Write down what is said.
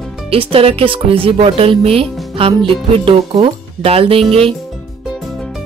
इस तरह के स्क्वीजी बॉटल में हम लिक्विड डो को डाल देंगे।